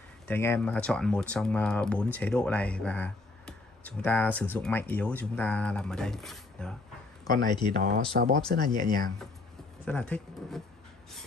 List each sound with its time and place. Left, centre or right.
0.3 s speech: centre
7.2 s speech: centre
7.7 s speech: right
8.5 s speech: centre
9.8 s speech: centre